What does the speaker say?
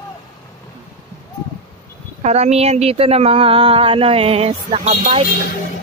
Karamihan dito ng mga ano is nakabike.